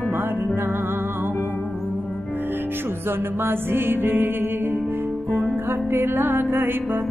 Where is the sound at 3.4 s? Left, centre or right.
Right.